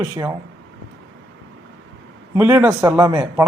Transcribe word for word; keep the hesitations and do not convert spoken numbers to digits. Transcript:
விஷயம், மில்லியனர்ஸ் எல்லாமே பண.